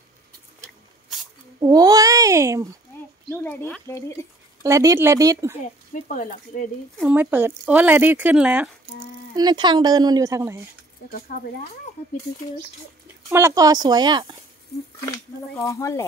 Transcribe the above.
โอ้ย นู่น radish radish Radish radish ไม่เปิดหรอก radish ไม่เปิด โอ้ radish ขึ้นแล้ว ในทางเดินมันอยู่ทางไหน เดี๋ยวก็เข้าไปได้เข้าไปซื้อ มะละกอสวยอ่ะ มะละกอฮอลแล